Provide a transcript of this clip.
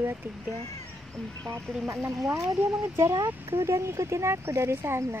2, 3, 4, 5, 6. Wow, dia mengejar aku, dia ngikutin aku dari sana.